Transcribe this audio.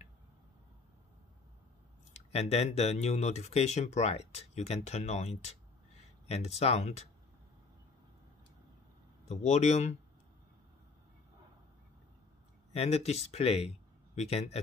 And then the new notification bright, you can turn on it. And the sound, the volume, and the display, we can